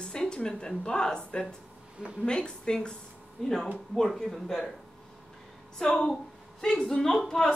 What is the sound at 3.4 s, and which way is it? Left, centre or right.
Speech, centre.